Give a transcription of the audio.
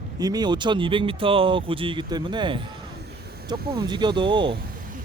이미 5200m 고지이기 때문에 조금 움직여도.